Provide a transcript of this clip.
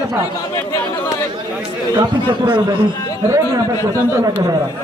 काफी चतुराई भरी रेड यहाँ पर कोसमटोला के द्वारा।